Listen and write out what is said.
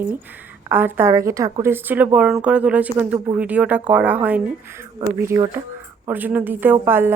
আর তার আগে ঠাকুর এসেছিলো, বরণ করে তুলেছি, কিন্তু ভিডিওটা করা হয়নি, ওই ভিডিওটা ওর জন্য দিতেও পারলাম।